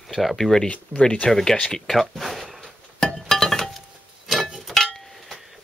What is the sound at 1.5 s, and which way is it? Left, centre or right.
Speech, left.